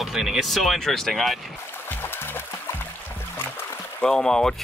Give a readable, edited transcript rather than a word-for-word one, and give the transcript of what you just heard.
Cleaning. It's so interesting, right? Well, Omar, what